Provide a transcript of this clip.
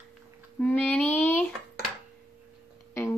Minnie and